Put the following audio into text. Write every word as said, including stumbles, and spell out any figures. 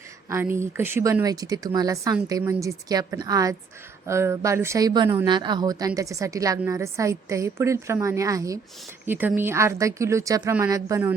आणि ही कशी बनवायची ते तुम्हाला सांगते. म्हणजेच की आपण आज बालुशाही बनवणार आहोत आणि त्याच्यासाठी लागणारं साहित्य हे पुढीलप्रमाणे आहे. इथं मी अर्धा किलोच्या प्रमाणात बनवणार.